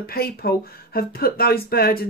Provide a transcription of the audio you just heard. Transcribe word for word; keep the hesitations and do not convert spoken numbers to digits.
People have put those burdens.